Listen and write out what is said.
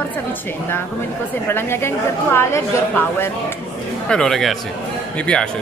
Forza a vicenda, come dico sempre, la mia gang virtuale, Girl Power. Allora ragazzi, mi piace.